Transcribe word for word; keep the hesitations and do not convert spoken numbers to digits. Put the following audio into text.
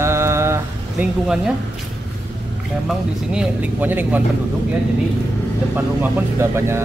Uh, lingkungannya memang di sini lingkungannya lingkungan penduduk ya, jadi depan rumah pun sudah banyak.